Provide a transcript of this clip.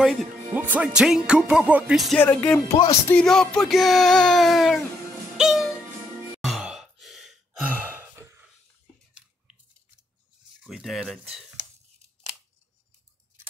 Looks like Team Koopa Rock is yet again busted up again! We did it.